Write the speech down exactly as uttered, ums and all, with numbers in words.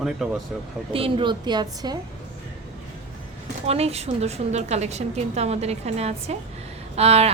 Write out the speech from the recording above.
অনেক টপ আছে হালকা। তিন রতি আছে। অনেক সুন্দর সুন্দর কালেকশন কিন্তু আমাদের এখানে আছে। আর।